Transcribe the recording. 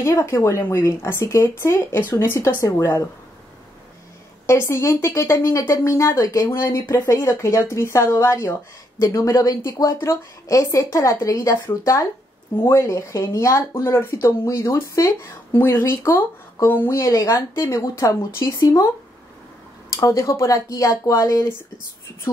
Lleva que huele muy bien, así que este es un éxito asegurado. El siguiente que también he terminado y que es uno de mis preferidos, que ya he utilizado varios, del número 24, es esta, la Atrevida Frutal. Huele genial, un olorcito muy dulce, muy rico, como muy elegante, me gusta muchísimo. Os dejo por aquí a cuál es su